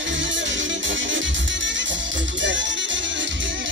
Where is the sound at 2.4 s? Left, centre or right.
Right.